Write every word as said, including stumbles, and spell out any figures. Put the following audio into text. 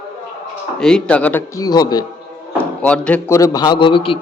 এই টাকাটা কি হবে? অর্ধেক করে ভাগ হবে কি?